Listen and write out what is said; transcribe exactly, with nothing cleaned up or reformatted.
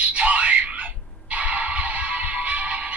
Time.